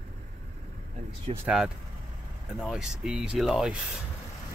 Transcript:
And it's just had a nice easy life.